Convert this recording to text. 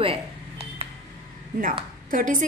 Now 36.